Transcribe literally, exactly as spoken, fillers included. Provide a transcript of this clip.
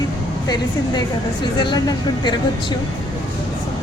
తెలిసిందే కదా, స్విట్జర్లాండ్ అనుకుని తిరగచ్చు.